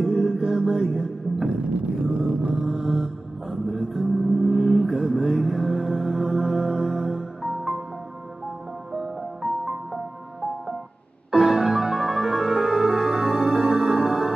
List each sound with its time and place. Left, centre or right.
0.0 s music: centre
1.6 s music: right
2.6 s music: centre
8.9 s music: centre
11.3 s music: centre